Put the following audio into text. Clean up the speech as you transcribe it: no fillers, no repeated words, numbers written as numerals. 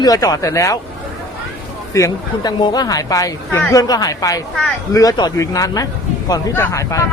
เรือจอดเสร็จแล้ว เสียงคุณแตงโมก็หายไป เสียงเพื่อนก็หายไป ใช่ เรือจอดอยู่อีกนานไหมก่อนที่จะหายไป